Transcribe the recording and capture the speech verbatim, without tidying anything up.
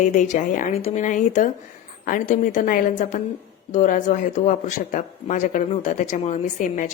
द्यायची आहे. आणि तुम्ही नाही इथं आणि तुम्ही इथं नायलनचा पण दोरा जो आहे तो वापरू शकता. माझ्याकडे नव्हता, त्याच्यामुळे मी सेम मॅच.